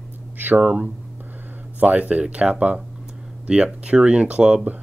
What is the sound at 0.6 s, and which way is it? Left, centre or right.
Speech, right.